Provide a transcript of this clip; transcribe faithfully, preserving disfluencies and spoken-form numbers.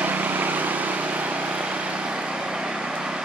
(no speech)